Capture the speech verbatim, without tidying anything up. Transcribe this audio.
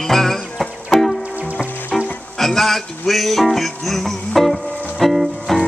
My, I like the way you groove.